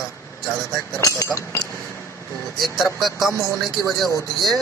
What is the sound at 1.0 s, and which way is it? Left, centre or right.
Speech, left.